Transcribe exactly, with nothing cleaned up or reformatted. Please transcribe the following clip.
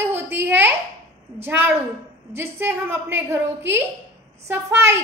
होती है झाड़ू, जिससे हम अपने घरों की सफाई।